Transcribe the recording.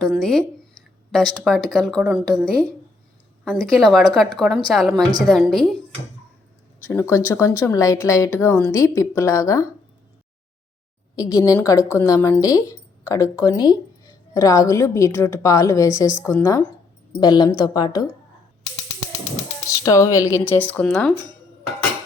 ఉంటుంది, dust particle కూడా ఉంటుంది. అందుకే ఇలా వడకట్టుకోవడం చాలా మంచిదండి. చూడండి, కొంచెం కొంచెం లైట్ లైట్గా ఉంది పిప్పులాగా. ఈ గిన్నెను కడుక్కుందామండి. కడుక్కొని రాగులు, బీట్రూట్ పాలు వేసేసుకుందాం బెల్లంతో పాటు. స్టవ్ వెలిగించేసుకుందాం.